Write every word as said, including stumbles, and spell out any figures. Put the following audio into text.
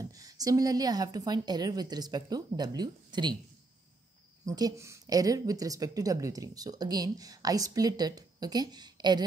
Similarly, I have to find error with respect to W three. Okay, error with respect to W three. So again, I split it. Okay, error.